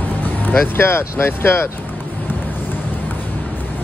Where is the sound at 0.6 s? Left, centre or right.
Left.